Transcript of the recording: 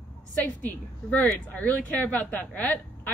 Safety, roads, I really care about that, right?